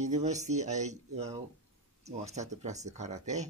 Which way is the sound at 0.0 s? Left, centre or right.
Centre.